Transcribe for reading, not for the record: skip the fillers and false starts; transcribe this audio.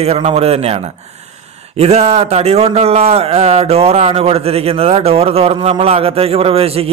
സ്വീകരണ മുറി തന്നെയാണ്. ഇത് തടി കൊണ്ടുള്ള ഡോറാണ് കൊടുത്തിരിക്കുന്നത്. ഡോറ് തുറന്ന് നമ്മൾ അകത്തേക്ക് പ്രവേശിക്കുക.